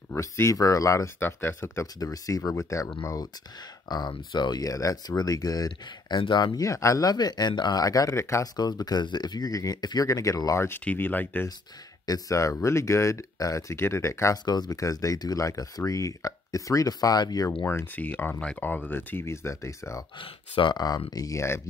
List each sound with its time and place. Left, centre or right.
0.1 s speech: left
1.2 s speech: left
3.9 s speech: left
6.6 s speech: left
8.2 s speech: left
8.5 s speech: left
10.0 s speech: left
10.8 s speech: left
12.1 s speech: left
14.3 s speech: left
17.9 s speech: left
20.6 s speech: left